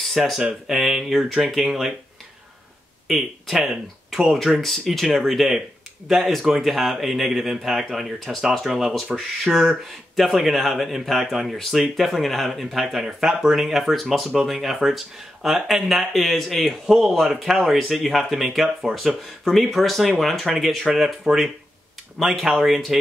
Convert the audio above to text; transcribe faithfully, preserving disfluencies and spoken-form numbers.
Excessive and you're drinking like eight, ten, twelve drinks each and every day, that is going to have a negative impact on your testosterone levels for sure. Definitely gonna have an impact on your sleep. Definitely gonna have an impact on your fat burning efforts, muscle building efforts. Uh, and that is a whole lot of calories that you have to make up for. So for me personally, when I'm trying to get shredded after forty, my calorie intake